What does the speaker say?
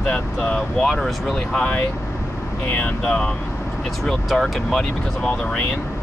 That the water is really high and it's real dark and muddy because of all the rain.